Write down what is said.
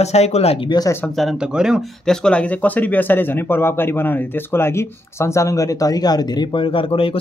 व्यवसायको लागि व्यवसाय सञ्चालन त गऱ्यौँ, त्यसको लागि चाहिँ कसरी व्यवसायले झनै प्रभावकारी बनाउने, त्यसको लागि सञ्चालन गर्ने तरिकाहरू धेरै प्रकारको रहेको।